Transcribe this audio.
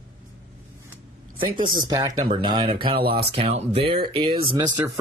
I think this is pack number 9. I've kind of lost count. There is Mr.